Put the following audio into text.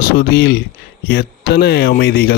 மசூதியில் எத்தனை அமைதிகள்!